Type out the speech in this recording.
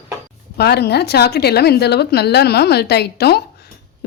பாருங்கள், சாக்லேட் எல்லாமே இந்த அளவுக்கு நல்லா நம்ம மெல்ட் ஆகிட்டோம்.